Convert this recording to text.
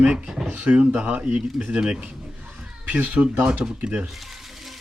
Demek suyun daha iyi gitmesi demek. Pis su daha çabuk gider.